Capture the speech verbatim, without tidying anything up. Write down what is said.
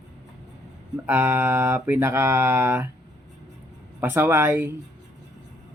Ah, pinaka pasaway.